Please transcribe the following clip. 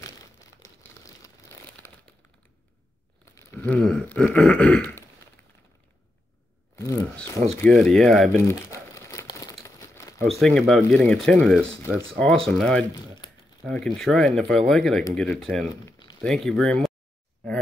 Smells good. Yeah, I was thinking about getting a tin of this. That's awesome. Now I can try it, and if I like it, I can get a tin. Thank you very much.